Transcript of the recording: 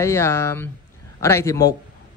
Ở đây thì một.